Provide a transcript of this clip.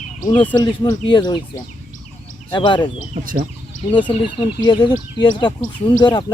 39 মণ পেঁয়াজ হয়েছে এভারেজে। আচ্ছা। 39 মণ পেঁয়াজ হয়েছে। পেঁয়াজটা খুব সুন্দর। আপনার।